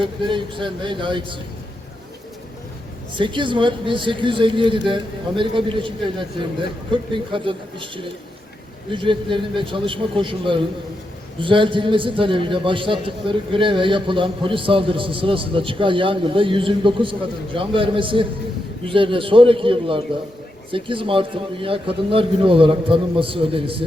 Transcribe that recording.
Göklere yükselmeye layıksın. 8 Mart 1857'de Amerika Birleşik Devletleri'nde 40 bin kadın işçinin ücretlerinin ve çalışma koşullarının düzeltilmesi talebiyle başlattıkları greve yapılan polis saldırısı sırasında çıkan yangında 129 kadın can vermesi üzerine sonraki yıllarda 8 Mart'ın Dünya Kadınlar Günü olarak tanınması önerisi.